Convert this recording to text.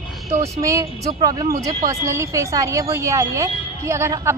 तो उसमें जो प्रॉब्लम मुझे पर्सनली फेस आ रही है वो ये आ रही है कि अगर अब।